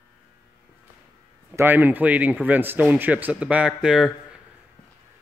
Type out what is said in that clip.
Diamond plating prevents stone chips at the back there.